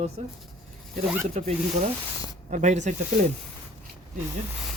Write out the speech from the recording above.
আছে। এটা ভিতরটা পেকিং করা আর বাইরের সাইডটা প্লেন। এই যে।